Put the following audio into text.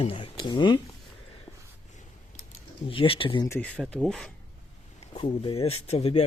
Marynarki. Jeszcze więcej swetrów. Kurde, jest co wybierać.